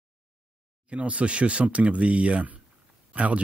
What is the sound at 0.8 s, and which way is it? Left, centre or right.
Speech, right.